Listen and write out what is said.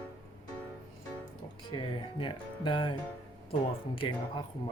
โอเค เนี่ยได้ตัวกางเกงและผ้าคลุม